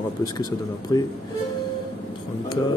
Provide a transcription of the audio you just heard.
Un peu ce que ça donne après. 34.